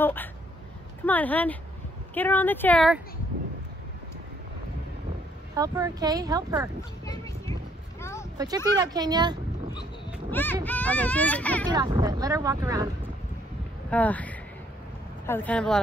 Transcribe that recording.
Oh, come on, hun. Get her on the chair. Help her, Kay. Help her. Put your feet up, Kenya. Okay, just get off of it. Let her walk around. Oh, that was kind of a lot.